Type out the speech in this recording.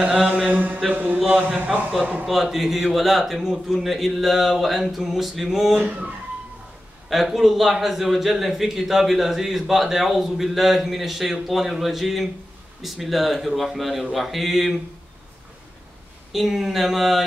آمنوا اتقوا الله حق تقاته ولا تموتن إلا وأنتم مسلمون. يقول الله عز وجل في كتاب العزيز بعد أعوذ بالله من الشيطان الرجيم. بسم الله الرحمن الرحيم. إنما.